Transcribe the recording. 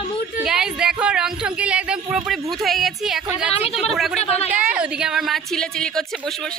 Guys দেখো, রং ঠং খেলে একদম পুরোপুরি ভূত হয়ে গেছি। এখন যাচ্ছি একটু ঘোরাঘুরি করতে। ওদিকে আমার মা চিল্লাচিল্লি করছে বসে বসে।